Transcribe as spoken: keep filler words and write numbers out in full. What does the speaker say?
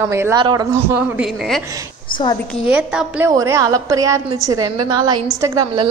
நம்ம எல்லாரோடதும் அப்படின்னு. ஸோ அதுக்கு ஏத்தாப்புலே ஒரே அலப்பறையாக இருந்துச்சு ரெண்டு நாளாக இன்ஸ்டாகிராமில்.